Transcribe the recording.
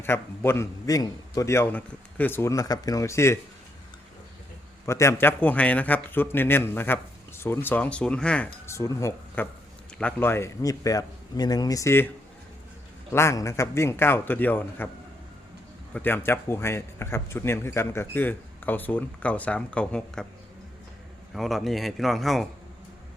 ครับบนวิ่งตัวเดียวนะคือ0นะครับพี่น้องซี่ พอแต้มจับคู่ให้นะครับชุดเน้นๆนะครับ02 05 06ครับหลักลอยมี8มี1มี4ล่างนะครับวิ่ง 9 ตัวเดียวนะครับ พอแต้มจับคู่ให้นะครับชุดเน้นคือกันก็คือ90 93 96ครับ เอารอบนี้ให้พี่น้องเฮา